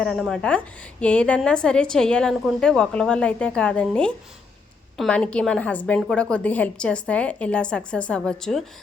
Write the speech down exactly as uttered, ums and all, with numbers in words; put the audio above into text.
అనమాట. ఏదన్నా సరే చేయాలనుకుంటే ఒకరి వల్ల అయితే కాదండి, మనకి మన హస్బెండ్ కూడా కొద్దిగా హెల్ప్ చేస్తే ఇలా సక్సెస్ అవ్వచ్చు.